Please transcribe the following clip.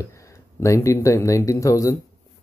19 times 19,000.